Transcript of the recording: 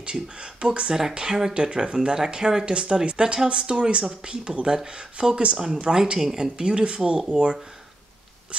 To books that are character-driven, that are character studies, that tell stories of people, that focus on writing and beautiful or